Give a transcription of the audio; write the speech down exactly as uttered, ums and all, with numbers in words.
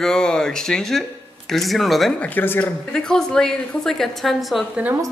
Go uh, exchange it. ¿Crees que si nos lo den? ¿A qué hora cierran? They close late. They close like at ten, so tenemos.